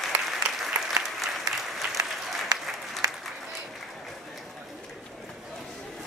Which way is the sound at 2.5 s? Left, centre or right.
Right.